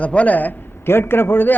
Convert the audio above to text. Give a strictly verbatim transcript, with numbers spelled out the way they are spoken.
அதை போல கேட்கிற பொழுதே.